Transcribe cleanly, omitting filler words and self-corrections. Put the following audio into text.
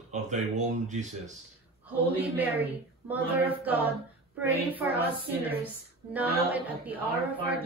of thy womb, Jesus. Holy Mary, Mother of God, pray for us sinners, now and at the hour of our